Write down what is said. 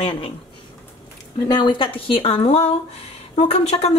But now we've got the heat on low, and we'll come check on the